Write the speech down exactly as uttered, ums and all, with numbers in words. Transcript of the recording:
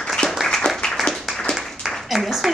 And this one